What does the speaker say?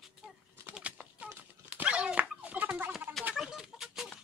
Ipatumbo lang, ipatumbo.